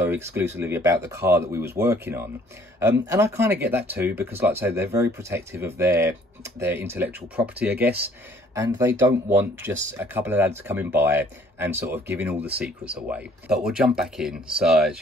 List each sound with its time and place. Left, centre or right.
0.0 s speech: centre